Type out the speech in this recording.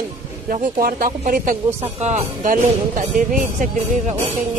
Laki kwarta ako palitag usa ka galon unta diri, bisag diri ra okay.